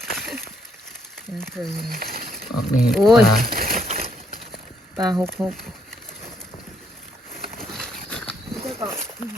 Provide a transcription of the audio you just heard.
ยังเคย ออกใน โอ้ย ป่า ปลาหกหก